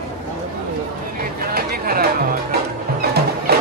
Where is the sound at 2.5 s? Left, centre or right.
Right.